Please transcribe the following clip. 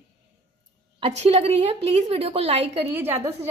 अच्छी लग रही है प्लीज़ वीडियो को लाइक करिए, ज़्यादा से।